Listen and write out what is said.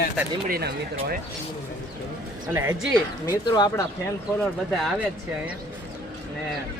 લીમડીના મિત્રો હે. અને હજી મિત્રો આપણા ફેન ફોલોઅર બધા આવે જ છે અહીંયા ને.